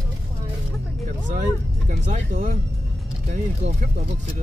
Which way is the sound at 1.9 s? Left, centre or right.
Right.